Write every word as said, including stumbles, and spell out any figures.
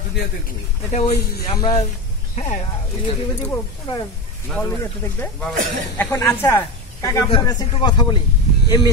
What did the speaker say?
এটা ওই আমরা হ্যাঁ ইউটিউবে দিব, পুরো অল ইয়েতে দেখবে। এখন আচ্ছা কাকা, আপনার কাছে একটু কথা বলি। এই।